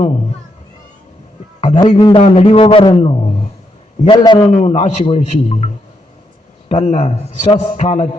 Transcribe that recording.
ಅದರಿಂದ ನಡೆಯುವವರನ್ನು ಎಲ್ಲರನ್ನು ನಾಶಗೊಳಿಸಿ ತನ್ನ ಸ್ವಸ್ಥಾನಕ್ಕೆ.